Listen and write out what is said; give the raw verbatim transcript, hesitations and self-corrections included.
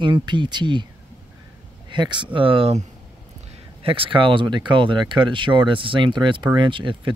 N P T hex, uh, hex collar is what they called it. I cut it short. It's the same threads per inch. It fits.